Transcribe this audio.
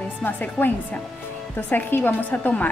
Misma secuencia. Entonces aquí vamos a tomar.